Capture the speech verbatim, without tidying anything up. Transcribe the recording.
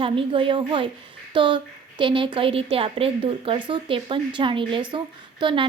જામી ગયો હોય તો તેને કઈ રીતે આપણે દૂર કરશું તે પણ જાણી લેશું. તો નાના.